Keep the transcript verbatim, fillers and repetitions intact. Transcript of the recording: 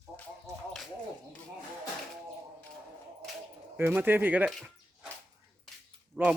เออมาเทพี่ก็ได้ ลอง